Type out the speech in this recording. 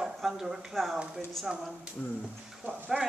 Under a cloud when someone quite very